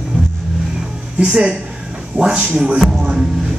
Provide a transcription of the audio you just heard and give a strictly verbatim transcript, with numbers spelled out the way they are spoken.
He said, Watch Me was on.